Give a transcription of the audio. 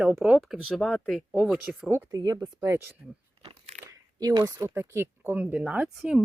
Обробки вживати овочі, фрукти є безпечним. І ось у такій комбінації.